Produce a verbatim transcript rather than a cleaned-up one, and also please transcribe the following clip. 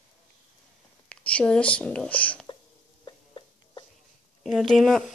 Znači, ovdje sam došao. I ovdje ima.